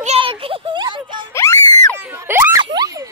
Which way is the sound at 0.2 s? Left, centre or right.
Right.